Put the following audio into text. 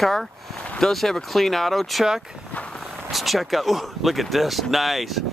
Car does have a clean AutoCheck. Let's check out, ooh, look at this, nice.